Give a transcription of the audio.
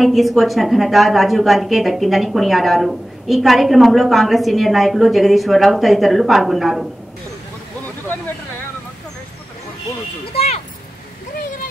తీసుకువచ్చిన ఘనత రాజీవ్ గాంధీకే దక్కిందని కొనియాడారు. ఈ కార్యక్రమంలో కాంగ్రెస్ సీనియర్ నాయకులు జగదీశ్వరరావు తదితరులు పాల్గొన్నారు.